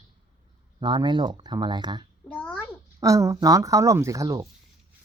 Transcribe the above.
ร้อนไหมลูกทำอะไรคะ ร้อน เออ ร้อนเข้าร่มสิคะลูก